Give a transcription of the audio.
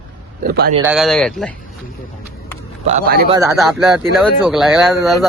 तर पाणी टाकायला घेतलाय. पाणी पाच आता आपल्या तिला पण चोख लागला जरासा.